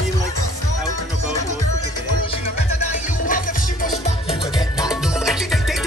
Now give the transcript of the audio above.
Like out and about most of the day?